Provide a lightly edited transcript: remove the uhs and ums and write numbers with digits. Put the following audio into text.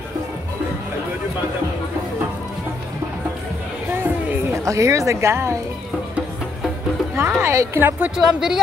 Hey. Okay, here's a guy. Hi, can I put you on video?